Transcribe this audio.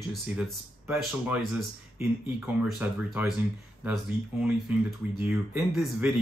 Agency that specializes in e-commerce advertising. That's the only thing that we do. In this video,